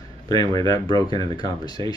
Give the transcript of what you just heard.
But anyway, that broke into the conversation.